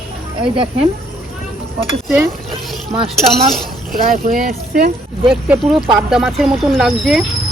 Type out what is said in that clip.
এই দেখেন কত মাছটা আমার প্রায় হয়ে এসছে, দেখতে পুরো পাবদা মাছের মতন লাগছে।